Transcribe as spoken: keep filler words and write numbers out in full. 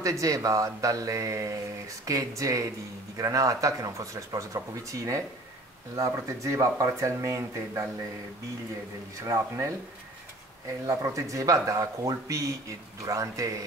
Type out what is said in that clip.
Proteggeva dalle schegge di, di granata che non fossero esplose troppo vicine, la proteggeva parzialmente dalle biglie degli shrapnel e la proteggeva da colpi durante.